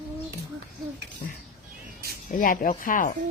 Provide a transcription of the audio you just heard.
เดี๋ยวยายไปเอาข้าว